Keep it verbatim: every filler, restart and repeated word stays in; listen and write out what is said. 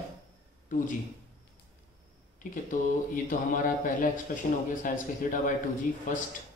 two g. ठीक है, तो ये तो हमारा पहला एक्सप्रेशन हो गया sine square theta by two g first.